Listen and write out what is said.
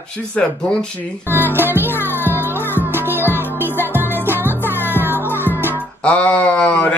She said Boonchie. Oh,